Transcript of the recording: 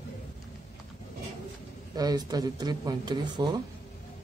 That is 33.34.